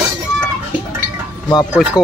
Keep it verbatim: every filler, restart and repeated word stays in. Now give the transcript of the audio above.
मैं आपको इसको।